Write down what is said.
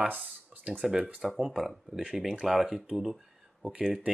Mas você tem que saber o que você está comprando. Eu deixei bem claro aqui tudo o que ele tem.